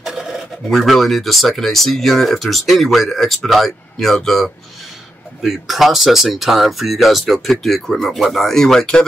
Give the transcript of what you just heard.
We really need the second AC unit. If there's any way to expedite, you know, the processing time for you guys to go pick the equipment and whatnot. Anyway, Kevin.